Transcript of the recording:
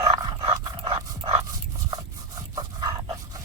(no speech)